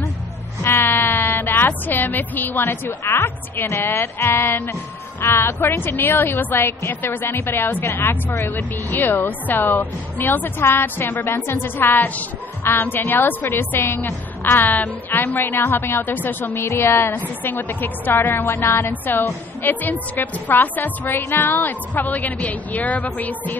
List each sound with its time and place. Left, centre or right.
0.7 s music: left
3.1 s a woman's voice: left
16.5 s a woman's voice: left
17.1 s speech: left
18.9 s a woman's voice: left